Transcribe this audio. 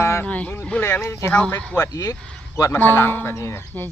ມື້ແລງນີ້ຊິເຮົາໄປກວດອີກ ກວດໝາກໄຂ່ຫຼັງບັດນີ້ນະ.